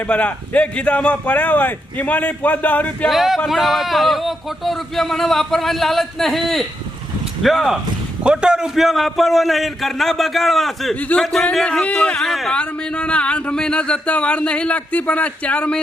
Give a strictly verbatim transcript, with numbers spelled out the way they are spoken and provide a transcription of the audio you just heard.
બધા એ ગીધામાં પડ્યા હોય એમાંની પાંચ દસ રૂપિયા એ વાપરતા હોય તો. ભોળા, એવો ખોટો રૂપિયો મને વાપરવાની લાલચ નહીં. લ્યો, ખોટો રૂપિયો વાપરવો નહીં, ઘરના બગાડવા છે. કદી બીજું કોઈ નહીં. મેળ આવતો હશે. આ બાર મહિનાના આઠ મહિના જતા વાર નહીં લાગતી, પણ આ ચાર મહિના.